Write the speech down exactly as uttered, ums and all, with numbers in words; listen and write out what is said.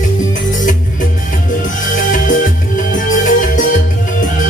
(no speech)